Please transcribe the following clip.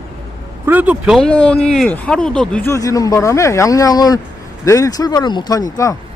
그래도 병원이 하루 더 늦어지는 바람에 양양을 내일 출발을 못하니까.